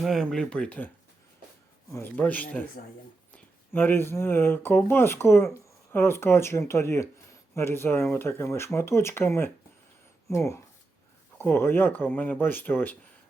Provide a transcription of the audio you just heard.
Починаємо ліпити. Ось бачите. Нарізаємо. Ковбаску розкачуємо, тоді нарізаємо такими шматочками. Ну, в кого як, а в мене, бачите, ось.